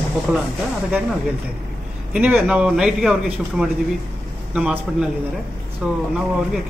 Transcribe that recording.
ಕೊಪ್ಪಳ ಅಂತ. ಅದಕ್ಕಾಗಿ ನಾವು ಹೇಳ್ತಾ ಇದ್ದೀವಿ. ಎನಿವೆ, ನಾವು ನೈಟ್ಗೆ ಅವ್ರಿಗೆ ಶಿಫ್ಟ್ ಮಾಡಿದ್ದೀವಿ, ನಮ್ಮ ಹಾಸ್ಪಿಟಲ್ನಲ್ಲಿದ್ದಾರೆ. ಸೊ ನಾವು ಅವ್ರಿಗೆ.